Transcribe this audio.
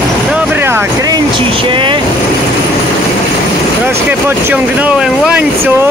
Dobra, kręci się. Troszkę podciągnąłem łańcuch.